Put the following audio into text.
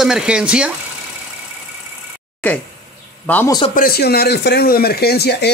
De emergencia. Ok, vamos a presionar el freno de emergencia.